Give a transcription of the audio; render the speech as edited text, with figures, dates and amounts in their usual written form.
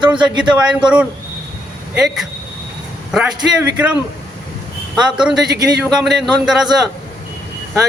गीतगायन करून एक राष्ट्रीय विक्रम करून त्याची गिनीज बुकामध्ये नोंद करायचं.